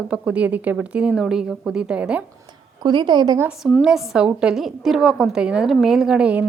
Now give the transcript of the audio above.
ಸ್ವಲ್ಪ ಕುದಿಯೋದಕ್ಕೆ ಬಿಡ್ತೀನಿ. ನೋಡಿ, ಈಗ ಕುದೀತಾ ಇದೆ. ಕುದೀತಾ ಇದ್ದಾಗ ಸುಮ್ಮನೆ ಸೌಟಲ್ಲಿ ತಿರ್ವಾಕೊತಾ ಇದ್ದೀನಿ. ಅಂದರೆ ಮೇಲ್ಗಡೆ ಏನು.